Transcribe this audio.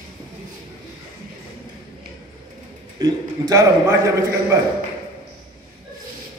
Mtaalamu maji amefika nyumbani?